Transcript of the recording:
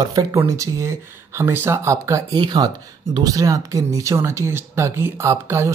Perfect होनी चाहिए। हमेशा आपका एक हाथ दूसरे हाथ के नीचे होना चाहिए ताकि आपका जो